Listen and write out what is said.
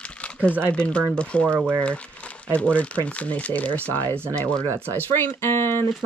Because I've been burned before where I've ordered prints and they say they're a size and I order that size frame and it's